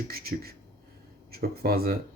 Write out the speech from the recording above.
Küçük. Çok fazla.